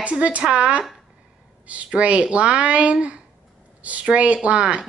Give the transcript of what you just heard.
To the top, straight line, straight line.